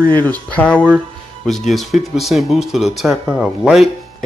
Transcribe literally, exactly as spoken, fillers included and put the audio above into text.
Creator's Power, which gives fifty percent boost to the attack power of light.